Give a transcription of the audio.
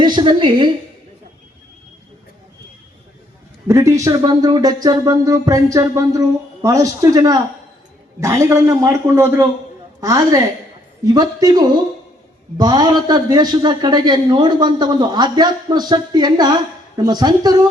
ದೇಶದಲ್ಲಿ ಬ್ರಿಟಿಷರು ಬಂದರು, ಡಚ್ಚರ್ ಬಂದರು, ಫ್ರೆಂಚರ್ ಬಂದರು, ಬಹಳಷ್ಟು ಜನ ದಾಳಿಗಳನ್ನು ಮಾಡ್ಕೊಂಡು ಹೋದ್ರು. ಆದರೆ ಇವತ್ತಿಗೂ ಭಾರತ ದೇಶದ ಕಡೆಗೆ ನೋಡುವಂತ ಒಂದು ಆಧ್ಯಾತ್ಮ ಶಕ್ತಿಯನ್ನ ನಮ್ಮ ಸಂತರು.